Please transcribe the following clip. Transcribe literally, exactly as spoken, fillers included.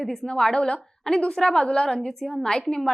दिसणं वाढवलं आणि दुसऱ्या बाजूला रणजितसिंह नाईक निंबाळकर.